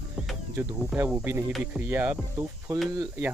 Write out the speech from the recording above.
जो धूप है वो भी नहीं दिख रही है अब तो फुल। यहाँ।